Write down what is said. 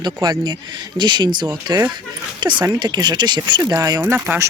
Dokładnie 10 zł. Czasami takie rzeczy się przydają. Na paszport.